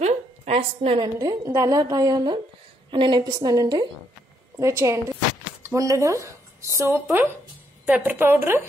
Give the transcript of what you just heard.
వేస్తున్నానండి. ఇది ఎలా రాయాలో అని నేర్పిస్తున్నానండి. ఇది చేయండి. ముందుగా soup, pepper powder.